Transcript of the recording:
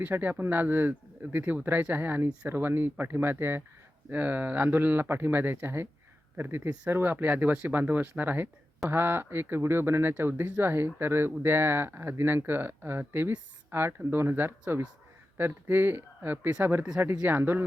साठी आपण आज तिथे उतरायचे आहे आणि सर्वांनी पाठिंबा त्या आंदोलनाला पाठिंबा द्यायचा आहे. तर तिथे सर्व आपले आदिवासी बांधव असणार आहेत. हा एक व्हिडिओ बनवण्याचा उद्देश जो आहे, तर उद्या दिनांक 23/8/2024, तर तिथे पेसा भरतीसाठी जे आंदोलन.